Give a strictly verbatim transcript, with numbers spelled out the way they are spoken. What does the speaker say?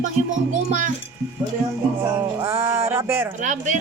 Panghimong guma. Oh, ah, rubber. Rubber.